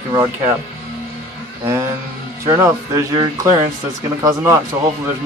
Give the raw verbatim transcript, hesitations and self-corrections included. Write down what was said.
Rod cap. And sure enough, there's your clearance that's gonna cause a knock. So hopefully there's